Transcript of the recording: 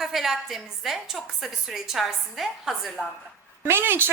Cafe latte'miz de çok kısa bir süre içerisinde hazırlandı. Menü.